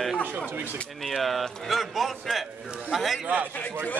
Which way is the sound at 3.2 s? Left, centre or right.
Right.